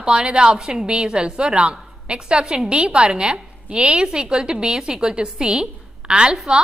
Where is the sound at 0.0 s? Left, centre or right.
Centre.